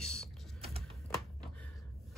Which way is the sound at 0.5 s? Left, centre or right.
Centre.